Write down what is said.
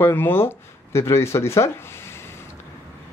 El modo de previsualizar.